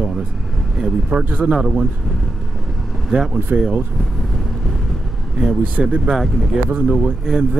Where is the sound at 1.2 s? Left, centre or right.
Right.